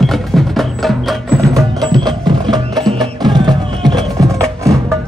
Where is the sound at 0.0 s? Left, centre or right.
Centre.